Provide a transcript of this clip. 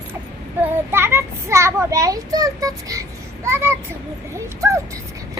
दादाचा मोबाईल चालतोच का? दादाचा मोबाईल चालतोच का?